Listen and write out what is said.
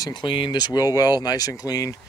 And clean, this wheel well, nice and clean.